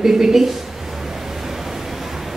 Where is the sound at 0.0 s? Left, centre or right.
Centre.